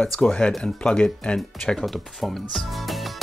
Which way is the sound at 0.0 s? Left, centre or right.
Centre.